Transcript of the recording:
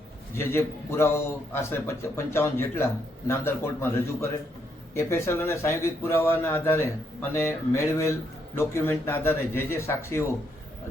જે જે પુરાવાઓ આશરે 55 જેટલા નામદાર કોર્ટમાં રજૂ કરેલ. એફએસએલ અને પ્રાયોગિક પુરાવાના આધારે અને મેળવેલ ડોક્યુમેન્ટના આધારે જે જે સાક્ષીઓ.